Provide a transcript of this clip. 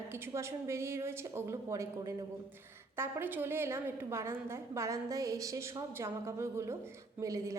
কিছু বাসন বেরিয়ে রয়েছে, ওগুলো পরে করে নেব। তারপরে চলে এলাম একটু বারান্দায়। বারান্দায় এসে সব জামা কাপড়গুলো মেলে দিলাম।